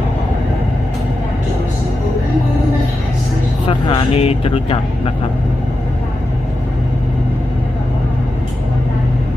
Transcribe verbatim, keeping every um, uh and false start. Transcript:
สถานีจตุจักรนะครับ